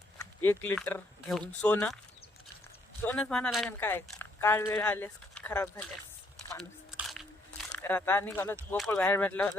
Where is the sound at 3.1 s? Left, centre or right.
Centre.